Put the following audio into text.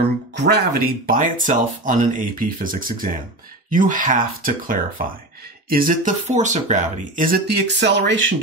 Gravity by itself on an AP Physics exam. You have to clarify. Is it the force of gravity? Is it the acceleration?